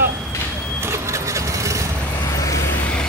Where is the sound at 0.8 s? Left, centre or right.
Right.